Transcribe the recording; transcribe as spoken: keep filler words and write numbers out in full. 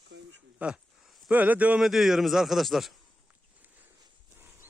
Heh. Böyle devam ediyor yerimiz arkadaşlar.